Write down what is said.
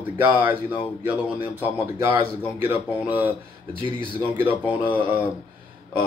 The guys, you know, Yellow and them talking about the guys are gonna get up on the GDs is gonna get up on.